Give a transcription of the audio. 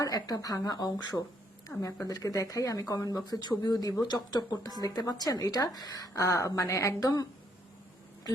একটা ভাঙা অংশ আমি আপনাদেরকে দেখাই, আমি কমেন্ট বক্সে ছবিও দিব। চকচক করতেছে, দেখতে পাচ্ছেন? এটা মানে একদম।